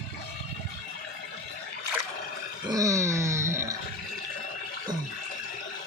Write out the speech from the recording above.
(no speech)